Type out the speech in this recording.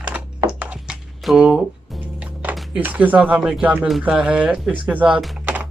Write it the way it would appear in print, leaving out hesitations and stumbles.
तो इसके साथ हमें क्या मिलता है? इसके साथ।